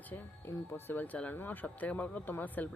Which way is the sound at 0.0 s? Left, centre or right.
Left.